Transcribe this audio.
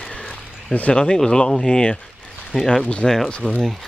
And said, I think it was along here. It opens out sort of thing.